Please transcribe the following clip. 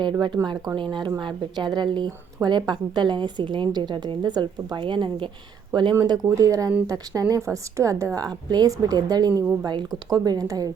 ಎಡವಟ್ಟು ಮಾಡ್ಕೊಂಡು ಏನಾದ್ರು ಮಾಡಿಬಿಟ್ಟೆ. ಅದರಲ್ಲಿ ಒಲೆ ಪಕ್ಕದಲ್ಲೇ ಸಿಲಿಂಡ್ರ್ ಇರೋದ್ರಿಂದ ಸ್ವಲ್ಪ ಭಯ ನನಗೆ. ಒಲೆ ಮುಂದೆ ಕೂತಿದ್ದಾರೆ ಅಂದ ತಕ್ಷಣವೇ ಫಸ್ಟು ಅದು ಆ ಪ್ಲೇಸ್ ಬಿಟ್ಟು ಎದ್ದೇಳಿ, ನೀವು ಇಲ್ಲಿ ಕುತ್ಕೋಬೇಡಿ ಅಂತ.